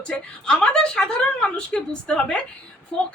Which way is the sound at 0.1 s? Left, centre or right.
Centre.